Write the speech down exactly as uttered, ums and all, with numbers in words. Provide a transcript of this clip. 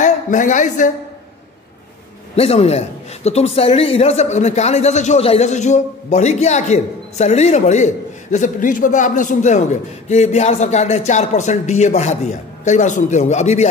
है महंगाई से। नहीं समझ में आया? तो तुम सैलरी इधर से, अपने कान इधर से छुओ चाहे इधर से छुओ, बढ़ी क्या आखिर? सैलरी ना बढ़ी। जैसे न्यूज पेपर आपने सुनते होंगे कि बिहार सरकार ने चार percent D A बढ़ा दिया, कई बार सुनते होंगे, अभी भी।